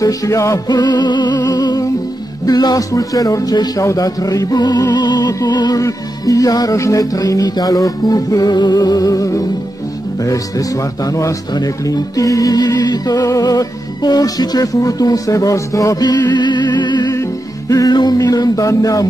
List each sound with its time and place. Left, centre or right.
0.0 s speech: left
0.7 s music: left
2.9 s speech: left
3.8 s music: left
5.8 s speech: left
17.1 s music: left